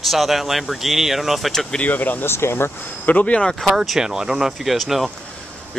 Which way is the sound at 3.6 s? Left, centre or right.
Centre.